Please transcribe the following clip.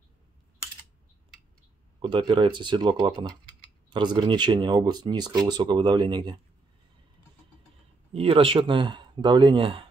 Куда опирается седло клапана. Разграничение области низкого и высокого давления где. И расчетное давление.